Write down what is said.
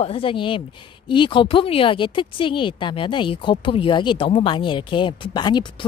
사장님, 이 거품 유약의 특징이 있다면은 이 거품 유약이 너무 많이 이렇게 많이.